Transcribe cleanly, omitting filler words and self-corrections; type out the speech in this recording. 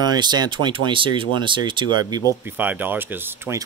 I understand 2020 Series 1 and Series 2 would both be $5 because 2020.